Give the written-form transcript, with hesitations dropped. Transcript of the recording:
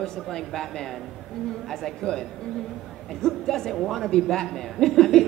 To playing Batman as I could. And who doesn't want to be Batman? I mean,